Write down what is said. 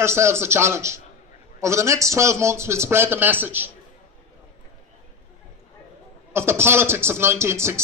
Ourselves a challenge. Over the next 12 months, we'll spread the message of the politics of 1960.